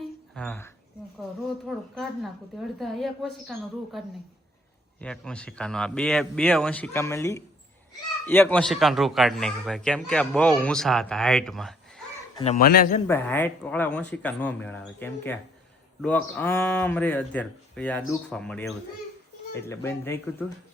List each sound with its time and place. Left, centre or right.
0.0 s a sound: centre
1.6 s a man's voice: centre
4.9 s a man's voice: centre
12.4 s speech: left
13.1 s a man's voice: centre